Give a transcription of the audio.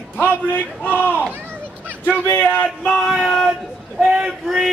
Public art to be admired every